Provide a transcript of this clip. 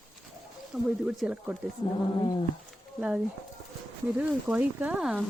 అబ్బో, ఇది కూడా చిలక కొట్టేసింది మమ్మీ. లాగే మీరు కొయ్యక.